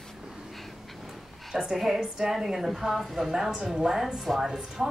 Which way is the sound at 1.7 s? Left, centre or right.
Centre.